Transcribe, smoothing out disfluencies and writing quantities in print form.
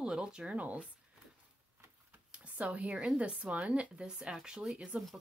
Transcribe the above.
Little journals. So here in this one, this actually is a